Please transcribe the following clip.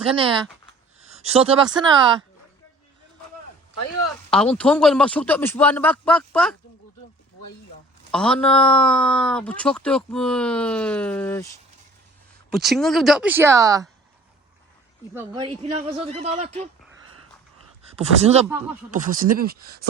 Anne. Şu salataya baksana. Hayır. Aa, bunu tohum koydum bak çok dökmüş bu anne bak bak bak. Buldum. Bu yiyor. Ana bu çok dökmüş. Bu çıngıl gibi dökmüş ya. İpe var ipini ağzına bağlattım. Bu fasulye de bu fasulye ne bilmiş.